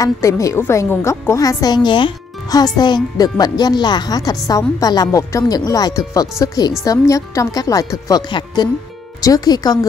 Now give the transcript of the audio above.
Anh tìm hiểu về nguồn gốc của hoa sen nhé. Hoa sen được mệnh danh là hóa thạch sống và là một trong những loài thực vật xuất hiện sớm nhất trong các loài thực vật hạt kín. Trước khi con